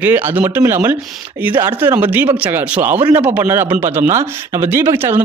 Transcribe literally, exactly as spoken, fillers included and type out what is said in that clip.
அது மட்டும் இல்லாமல் இது அடுத்தது நம்ம தீபக் சாஹர். ஸோ அவர் என்னப்பா பண்ணார் அப்படின்னு பார்த்தோம்னா, நம்ம தீபக் சாகர் வந்து.